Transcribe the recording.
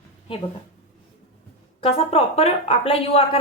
हे बघा कसा प्रॉपर आपला यू आकार.